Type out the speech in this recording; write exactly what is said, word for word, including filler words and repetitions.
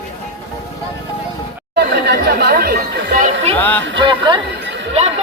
प्रकारच्या बाहुली, dolphin, joker या.